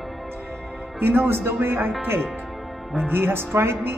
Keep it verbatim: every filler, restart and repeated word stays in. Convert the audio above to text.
He knows the way I take. When He has tried me,